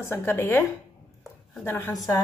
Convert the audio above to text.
Saan ka dhigay. Haddana waxaan.